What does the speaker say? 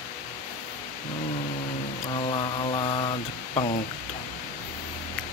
Ala-ala Jepang gitu.